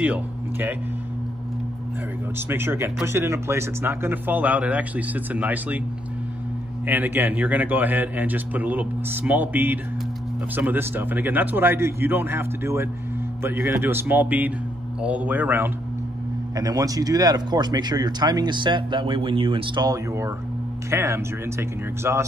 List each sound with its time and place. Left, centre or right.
0.0 s speech: centre
2.3 s speech: centre
6.9 s speech: centre